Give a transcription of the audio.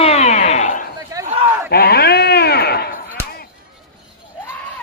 ఆహా!